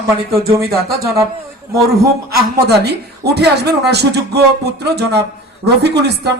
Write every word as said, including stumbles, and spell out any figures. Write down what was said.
সম্মানিত জমিদাতা জনাব মরহুম আহমদ আলী উঠে আসবেন। ওনার সুযোগ্য পুত্র জনাব রফিকুল ইসলাম।